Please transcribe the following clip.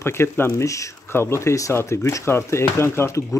Paketlenmiş kablo tesisatı, güç kartı, ekran kartı.